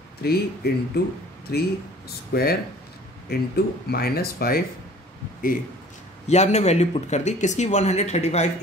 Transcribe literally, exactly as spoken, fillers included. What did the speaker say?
Three into three square into minus five a. ये आपने value put कर दी किसकी, one hundred thirty five.